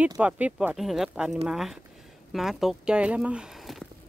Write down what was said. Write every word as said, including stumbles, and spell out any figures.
ดปอดปีดปอดแล้วป่านนี้หมา หมาตกใจแล้วมั้ง